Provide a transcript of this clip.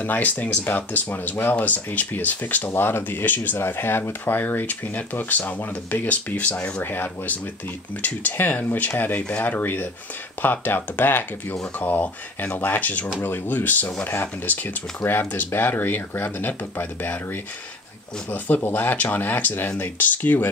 The nice things about this one as well is HP has fixed a lot of the issues that I've had with prior HP netbooks. One of the biggest beefs I ever had was with the 210, which had a battery that popped out the back, if you'll recall, and the latches were really loose. So what happened is kids would grab this battery, or grab the netbook by the battery, flip a latch on accident, and they'd skew it.